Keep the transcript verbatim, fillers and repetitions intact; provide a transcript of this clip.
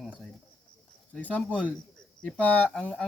Nga side. So example, ipa ang ang.